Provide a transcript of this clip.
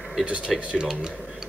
It just takes too long.